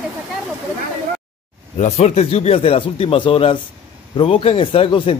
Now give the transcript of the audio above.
Las fuertes lluvias de las últimas horas provocan estragos en